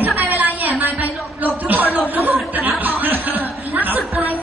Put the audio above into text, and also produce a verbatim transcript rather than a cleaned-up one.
ทำไมเวลาแหย่ไมค์ไปหลบหลบทุกคนหลบทุกคนแต่ว่าพอ รักสุดปลาย